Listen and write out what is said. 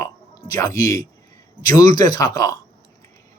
জাগিয়ে জ্বলতে থাকা।